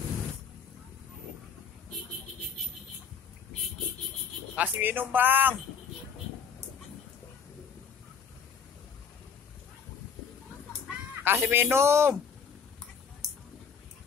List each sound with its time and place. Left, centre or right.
4.6 s speech: right
11.2 s speech: right